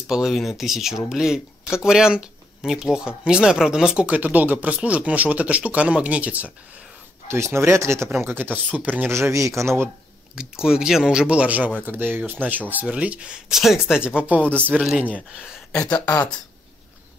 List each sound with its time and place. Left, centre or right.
0.1 s speech: centre
7.2 s speech: right
9.1 s speech: right
10.3 s speech: centre
13.5 s speech: centre; by 14.8 s right
14.8 s speech: centre
15.7 s speech: centre